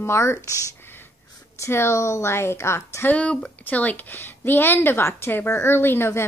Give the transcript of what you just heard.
March till like October, till like the end of October, early November.